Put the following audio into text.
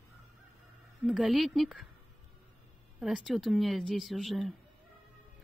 Многолетник растет у меня здесь уже.